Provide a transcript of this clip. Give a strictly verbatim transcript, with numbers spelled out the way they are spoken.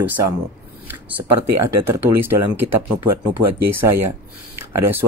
Dosamu. Seperti ada tertulis dalam kitab nubuat-nubuat Yesaya, ada.